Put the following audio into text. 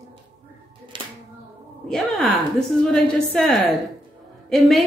Yeah, this is what I just said. It may